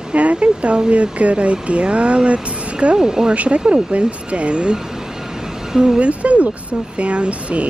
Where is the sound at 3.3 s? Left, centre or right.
Right.